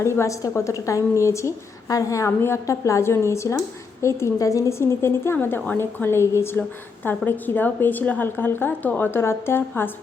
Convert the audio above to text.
শাড়ি বাছতে কতটা টাইম নিয়েছি। আর হ্যাঁ, আমিও একটা প্লাজো নিয়েছিলাম। এই তিনটা জিনিসই নিতে নিতে আমাদের অনেকক্ষণ লেগে গিয়েছিলো। তারপরে খিদাও পেয়েছিলো হালকা হালকা, তো অত রাত্রে আর ফাস্ট।